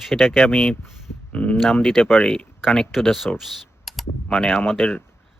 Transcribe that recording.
সেটাকে আমি নাম দিতে পারি connect to the source. মানে আমাদের